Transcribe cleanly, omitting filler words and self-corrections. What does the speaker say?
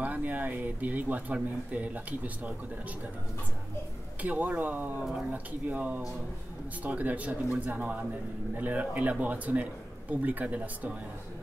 E dirigo attualmente l'Archivio Storico della città di Bolzano. Che ruolo l'archivio storico della città di Bolzano ha nell'elaborazione pubblica della storia?